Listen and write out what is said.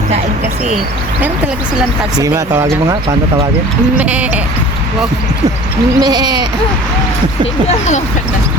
Kain kasi. Meron talaga silang tag sa Sige ma, tawagin mo nga. Paano tawagin? Me. Me.